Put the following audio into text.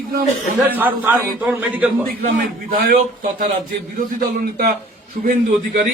নন্দীগ্রামের বিধায়ক তথা রাজ্যের বিরোধী দলনেতা শুভেন্দু অধিকারী।